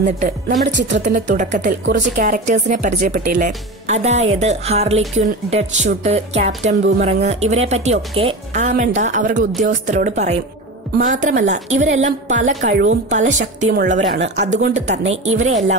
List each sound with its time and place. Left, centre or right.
0.0 s speech: right
13.9 s speech: right
14.5 s speech: right